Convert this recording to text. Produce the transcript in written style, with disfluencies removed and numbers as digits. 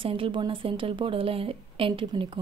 Central போர்டுனா central board, அதெல்லாம் entry பண்ணிக்கோங்க.